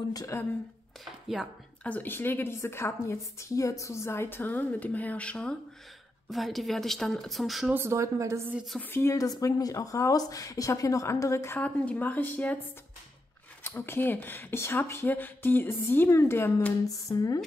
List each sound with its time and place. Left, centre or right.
0.3 s speech: left
1.8 s a woman's voice: left
6.3 s speech: centre
7.7 s speech: right
8.9 s speech: left
9.3 s speech: left
11.6 s a woman's voice: left
13.7 s a woman's voice: left
16.8 s speech: left